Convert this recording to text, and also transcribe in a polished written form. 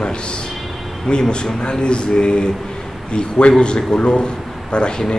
Muy emocionales y juegos de color para generar.